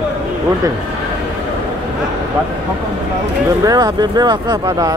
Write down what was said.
Gunting. Bem bewah, bem bewah ke pada.